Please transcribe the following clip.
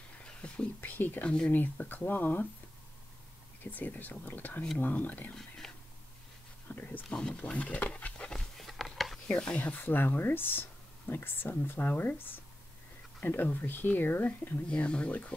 If we peek underneath the cloth, you can see there's a little tiny llama down there under his llama blanket. Here I have flowers, like sunflowers. And over here, and again, really cool.